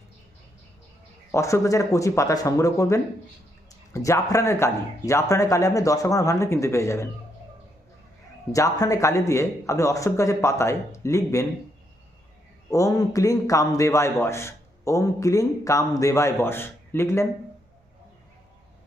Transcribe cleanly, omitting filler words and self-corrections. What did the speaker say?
অশ্বত্থ গাছের কচি পাতা সংগ্রহ করবেন। জাফরানের কালি, জাফরানের কালি আপনি 10 টাকা ভান্ডারে কিনতে পেয়ে যাবেন। জাফরানের কালি দিয়ে আপনি অশ্বত্থ গাছের পাতায় লিখবেন ওং ক্লিং কামদেবায় বস, ওং ক্লিং কামদেবায় বস লিখলেন।